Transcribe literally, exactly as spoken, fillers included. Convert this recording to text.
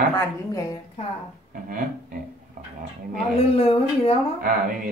บ้านยิ้มไง ค่ะ อือฮะเนี่ยออกแล้วไม่มีอะไร อ๋อลื่นเลยไม่มีแล้วเนาะ อ่าไม่มี